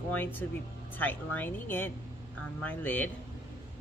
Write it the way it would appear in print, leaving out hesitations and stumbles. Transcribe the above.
Going to be tight lining it on my lid.